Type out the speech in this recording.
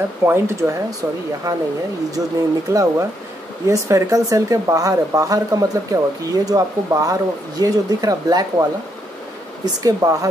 Point जो है, sorry यहाँ नहीं है, ये जो निकला हुआ है ये स्फेरिकल शेल के बाहर है। बाहर का मतलब क्या हुआ कि ये जो आपको बाहर ये जो दिख रहा है ब्लैक वाला, इसके बाहर।